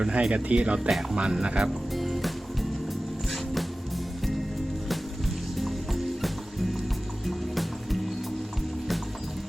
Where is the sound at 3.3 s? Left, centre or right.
Centre.